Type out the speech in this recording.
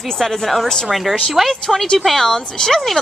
Be set as an owner surrender. She weighs 22 pounds. She doesn't even